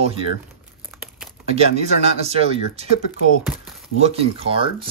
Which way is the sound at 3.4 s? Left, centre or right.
Centre.